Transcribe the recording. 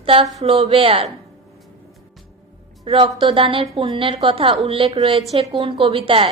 ফ্লোবেয়ার। রক্তদানের পুণ্যের কথা উল্লেখ রয়েছে কোন কবিতায়?